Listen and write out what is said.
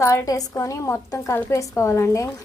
Salt వేసుకొని మొత్తం కలిపేసుకోవాలండి.